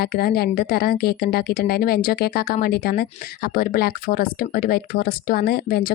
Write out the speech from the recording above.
ഉണ്ടാക്കിയതാണ്. രണ്ട് തരം കേക്ക് ഉണ്ടാക്കിയിട്ടുണ്ടായിരുന്നു. വെഞ്ചോ കേക്ക് ആക്കാൻ വേണ്ടിയിട്ടാണ്. അപ്പോൾ ഒരു ബ്ലാക്ക് ഫോറസ്റ്റും ഒരു വൈറ്റ് ഫോറസ്റ്റുമാണ് വെഞ്ചോ.